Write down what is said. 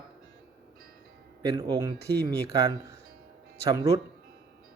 เป็นองค์ที่มีการ ชำรุด